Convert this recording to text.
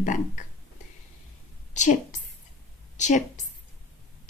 البنك. Chips, chips.